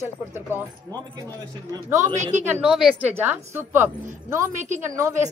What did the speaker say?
கொடுத்துருக்கோம். No making and no வேஸ்டேஜா? Super. No making and no.